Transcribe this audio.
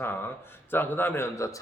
자, 그 다음에 이제.